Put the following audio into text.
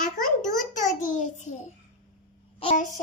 এখন দুটো দিয়েছে।